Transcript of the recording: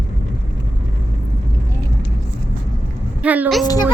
Hello.